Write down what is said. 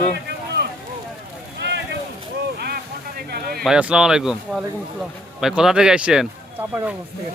ভাই আসসালামু আলাইকুম। ওয়ালাইকুম আসসালাম। ভাই কোথা থেকে এসেছেন? চাঁপাইনবাবগঞ্জ থেকে।